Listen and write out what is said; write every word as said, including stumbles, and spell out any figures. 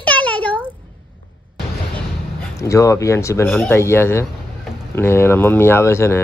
જો પિયાંશીબેન હંતાઈ ગયા છે ને એના મમ્મી આવે છે ને.